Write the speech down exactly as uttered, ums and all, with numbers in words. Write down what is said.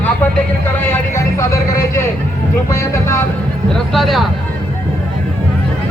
आपण देखील कला या ठिकाणी सादर करायचे. कृपया त्यांना रस्ता द्या.